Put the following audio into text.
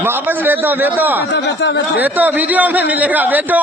वापस बैठो, बैठो। बैठो, वीडियो में मिलेगा, बैठो।